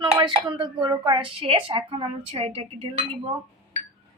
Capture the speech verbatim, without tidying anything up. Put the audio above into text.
মরিচ কিন্তু গুঁড়ো করা শেষ। এখন আমি এটাকে ঢেলে নিব।